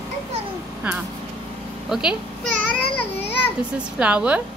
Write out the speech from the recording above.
हाँ, okay, this is flower.